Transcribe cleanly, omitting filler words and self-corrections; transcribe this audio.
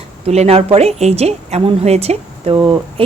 তুলে নেওয়ার পরে এই যে এমন হয়েছে। তো এই।